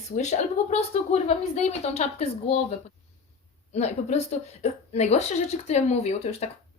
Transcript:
Słyszy, albo po prostu, kurwa, mi zdejmij tą czapkę z głowy. No i po prostu najgorsze rzeczy, które mówił, to już tak.